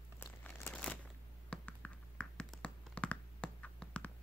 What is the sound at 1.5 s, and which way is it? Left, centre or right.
Computer keyboard, centre.